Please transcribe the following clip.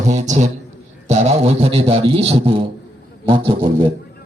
হয়েছেন তারা ওইখানে দাঁড়িয়ে শুধু মন্ত্র বলবেন।